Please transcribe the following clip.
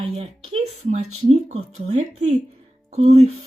А які смачні котлети, коли